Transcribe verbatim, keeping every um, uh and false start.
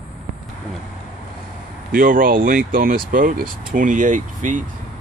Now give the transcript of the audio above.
The overall length on this boat is twenty-eight feet.